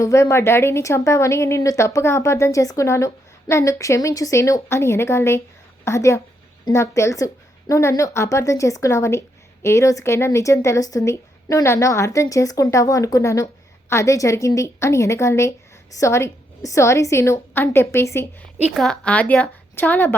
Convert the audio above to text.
నువ్వే మా డాడీని చంపావని నిన్ను తప్పుగా అపార్థం చేసుకున్నాను, నన్ను క్షమించు సీను అని అనగానే, ఆద్య నాకు తెలుసు నువ్వు నన్ను అపార్థం చేసుకున్నావని, ఏ రోజుకైనా నిజం తెలుస్తుంది, నువ్వు నన్ను అర్థం చేసుకుంటావు అనుకున్నాను, అదే జరిగింది అని అనగానే, sorry sorry scene అని చెప్పేసి ఇక ఆద్య చాలా.